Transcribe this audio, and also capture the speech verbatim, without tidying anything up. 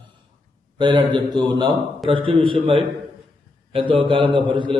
ప్రేరణ చెప్తూ ఉన్నాం. ట్రస్ట్ విషయమై ఎంతో కాలంగా పరిశీలన.